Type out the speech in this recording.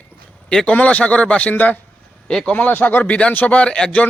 এ কমলাসাগরের বাসিন্দা, এ কমলাসাগর বিধানসভার একজন।